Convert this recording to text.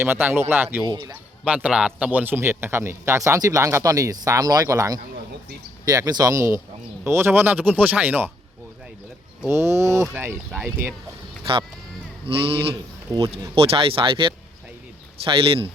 มาตั้งโลกลากอยู่บ้านตลาดตำบลสุมเห็ดนะครับนี่จาก 30 หลังครับตอนนี้ 300 กว่าหลัง 360 แยกเป็น2หมู่ สองหมู่ โอ้เฉพาะนามสกุลโพชัยเนาะ โพไส้เบิร์ด โอ้ โพไส้สายเพชร ครับ โพชัยสายเพชร ไส้ลิ้น ชัยลิน